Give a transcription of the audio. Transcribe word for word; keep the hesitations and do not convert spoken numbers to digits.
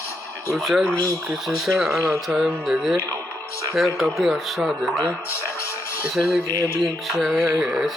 Bu bizim kişisel anahtarım dedi. Her kapıyı açar dedi. İstediği bir kişiye.